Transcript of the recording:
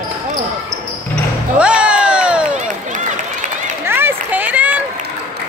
Whoa! Nice, Caden!